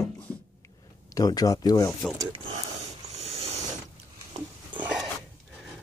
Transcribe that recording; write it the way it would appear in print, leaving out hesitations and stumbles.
Don't drop the oil filter.